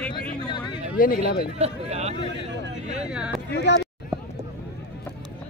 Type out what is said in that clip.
ये निकला भाई।